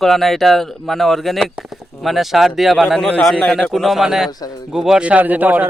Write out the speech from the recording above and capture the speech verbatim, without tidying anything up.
করা নাই, এটা মানে অর্গানিক মানে সার দিয়া বানানি হয়েছে। এখানে কোনো মানে গোবর সার যেটা।